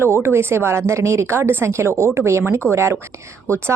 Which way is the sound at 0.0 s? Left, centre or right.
Right.